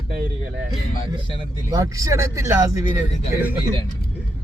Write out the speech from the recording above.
ഭക്ഷണത്തിൽ. ഭക്ഷണത്തിൽ ആസിഫിനെ ഒരിക്കലും. ഗംഭീരാണ്.